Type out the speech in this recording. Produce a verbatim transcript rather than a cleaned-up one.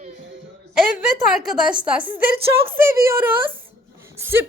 Evet arkadaşlar, sizleri çok seviyoruz. Sürpriz.